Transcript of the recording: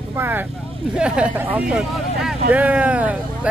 Khmer. អរគុណ Yeah.